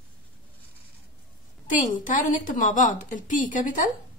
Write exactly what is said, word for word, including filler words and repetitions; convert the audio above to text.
تاني تعالوا نكتب مع بعض ال P capital.